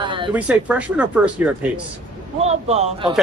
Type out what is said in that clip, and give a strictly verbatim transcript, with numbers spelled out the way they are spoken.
Do we say freshman or first year at Pace? Well, both. Okay.